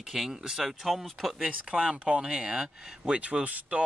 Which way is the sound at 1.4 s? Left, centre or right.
Centre.